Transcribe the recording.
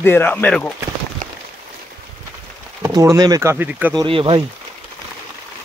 दे रहा मेरे को, तोड़ने में काफी दिक्कत हो रही है भाई।